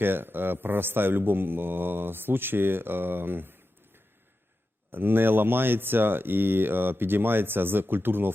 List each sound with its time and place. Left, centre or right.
0.0 s speech: right